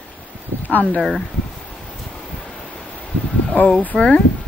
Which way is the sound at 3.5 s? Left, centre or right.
Left.